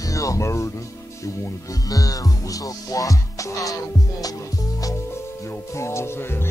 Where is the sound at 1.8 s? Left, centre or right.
Left.